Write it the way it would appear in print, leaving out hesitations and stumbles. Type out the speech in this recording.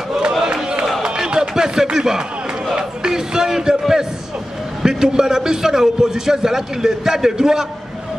UDPS viva! Biso UDPS, bitumba na biso na opposition ezalaki l'état de droit.